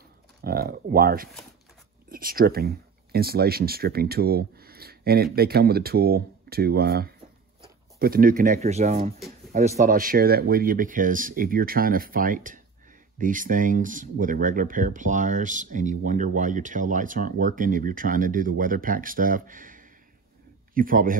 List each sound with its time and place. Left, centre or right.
0.4 s speech: right